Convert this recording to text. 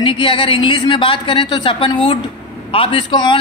यानी कि अगर इंग्लिश में बात करें तो सपन वुड, आप इसको।